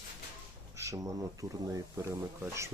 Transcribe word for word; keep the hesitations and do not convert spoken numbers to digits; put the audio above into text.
Shimano Tourney перемикач.